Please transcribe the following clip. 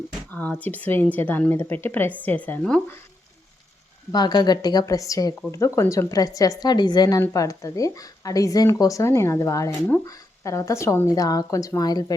Chips వేయించే దాని మీద పెట్టి ప్రెస్ చేశాను. బాగా గట్టిగా ప్రెస్ చేయకూడదు, కొంచెం ప్రెస్ చేస్తే ఆ డిజైన్ అని పడుతుంది. ఆ డిజైన్ కోసమే నేను అది వాడాను. తర్వాత స్టవ్ మీద కొంచెం ఆయిల్.